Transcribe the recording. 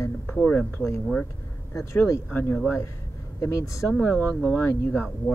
Poor employee work, that's really on your life. It means somewhere along the line you got